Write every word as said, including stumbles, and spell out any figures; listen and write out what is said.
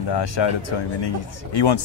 Uh, showed it to him, and he's, he wants.